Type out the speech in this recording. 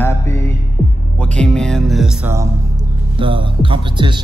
Happy. What came in is the competition.